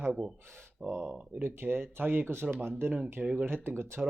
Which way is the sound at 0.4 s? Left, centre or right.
Right.